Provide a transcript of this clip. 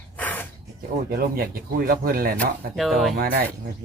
อยากจะโอ้จะร่มอยากจะคุยกับเพิ่นแหละเนาะก็ติดต่อมาได้.